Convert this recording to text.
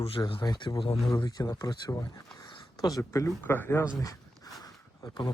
Вже, знаєте, було невелике напрацювання. Теж пилюка, грязний. Але.